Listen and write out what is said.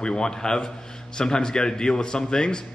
We want to have. Sometimes you got to deal with some things.